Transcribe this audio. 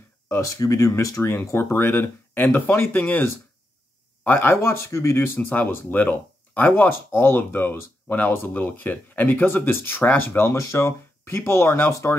Scooby-Doo Mystery Incorporated. And the funny thing is, I watched Scooby-Doo since I was little. I watched all of those when I was a little kid. And because of this trash Velma show, people are now starting